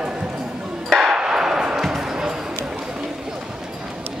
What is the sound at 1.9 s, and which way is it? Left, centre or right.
Music, centre.